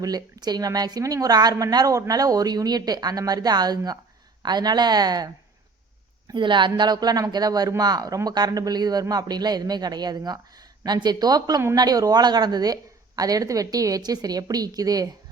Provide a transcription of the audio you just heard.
Bill சரிங்களா. Maximum நீங்கள் ஒரு 6 மணி நேரம் ஓட்டினாலே ஒரு யூனிட்டு அந்த மாதிரி தான் ஆகுங்க. அதனால இதில் அந்த அளவுக்குலாம் நமக்கு எதாவது வருமா, ரொம்ப கரண்ட் பில்லு இது வருமா அப்படின்லாம் எதுவுமே கிடையாதுங்க. நான் சரி தோப்புல முன்னாடி ஒரு ஓலை கிடந்தது, அதை எடுத்து வெட்டி வச்சு சரி எப்படி விற்கிது.